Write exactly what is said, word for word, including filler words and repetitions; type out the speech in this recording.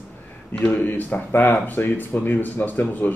e, e startups aí disponíveis que nós temos hoje.